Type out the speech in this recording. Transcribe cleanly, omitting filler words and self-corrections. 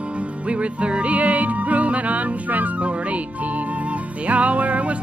We were 38 crewmen on Transport 18. The hour was